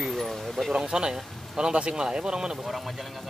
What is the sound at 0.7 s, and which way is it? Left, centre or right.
Speech, right.